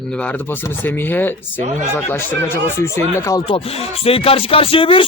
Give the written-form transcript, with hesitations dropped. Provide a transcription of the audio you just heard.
Şimdi verdi pasını Semih'e. Semih uzaklaştırma çabası, Hüseyin'de kaldı top. Hüseyin karşı karşıya bir.